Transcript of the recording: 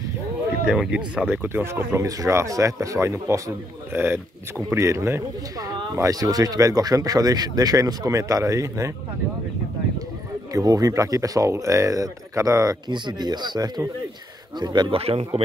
Que tem um dia de sábado aí que eu tenho uns compromissos já, certo, pessoal? Aí não posso descumprir eles, né? Mas se vocês estiverem gostando, pessoal, deixa aí nos comentários aí, né? Que eu vou vir pra aqui, pessoal, cada 15 dias, certo? Se vocês estiverem gostando,